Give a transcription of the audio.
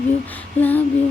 You, love you.